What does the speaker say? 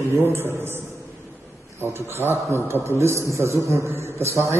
Union verlassen. Autokraten und Populisten versuchen, das Verein.